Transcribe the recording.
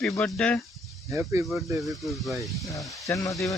Happy birthday. Happy birthday, Vipulbhai. જન્મદિવસ.